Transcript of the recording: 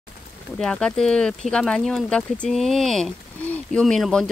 우리 아가들 비가 많이 온다, 그지? 요미는 먼저.